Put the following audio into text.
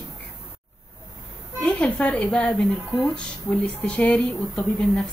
إيه الفرق بقى بين ال coach والاستشاري والطبيب النفسي؟